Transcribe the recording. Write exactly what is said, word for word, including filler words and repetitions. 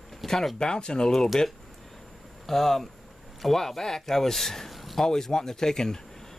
Kind of bouncing a little bit. Um, a while back, I was always wanting to take and